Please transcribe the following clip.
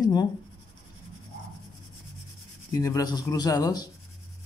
Mismo. Tiene brazos cruzados.